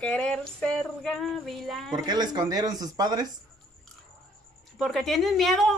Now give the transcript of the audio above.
Querer ser gavilán. ¿Por qué le escondieron sus padres? Porque tienen miedo.